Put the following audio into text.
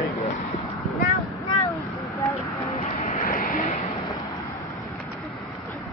Now we can go.